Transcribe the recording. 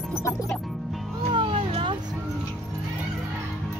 Oh, I love.